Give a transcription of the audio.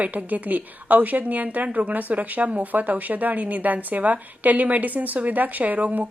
बैठक घेतली. औषध नियंत्रण, रुग्ण सुरक्षा, मोफत औषधं आणि निदान सेवा, टेलिमेडिसिन सुविधा, क्षयरोग.